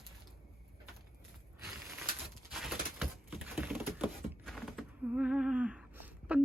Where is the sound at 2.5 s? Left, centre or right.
Centre.